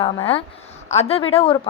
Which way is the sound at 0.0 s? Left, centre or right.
Left.